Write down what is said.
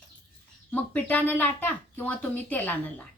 मग पिठानं लाटा किंवा तुम्ही तेलानं लाटा.